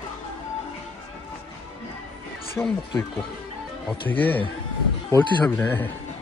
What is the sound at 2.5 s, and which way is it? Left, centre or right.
Speech, centre.